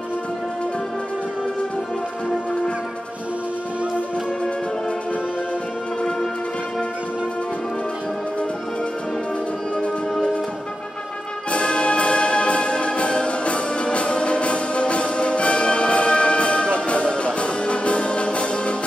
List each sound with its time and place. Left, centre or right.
11.5 s music: left